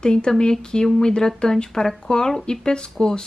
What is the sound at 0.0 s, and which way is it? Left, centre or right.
Speech, centre.